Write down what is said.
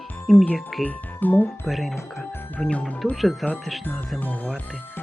і м'який, мов перинка. В ньому дуже затишно зимувати.